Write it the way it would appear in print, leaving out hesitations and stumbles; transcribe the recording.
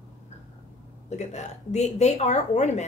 Look at that. They are ornaments.